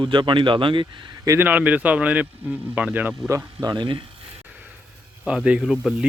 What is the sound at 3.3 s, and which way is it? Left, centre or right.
Speech, right.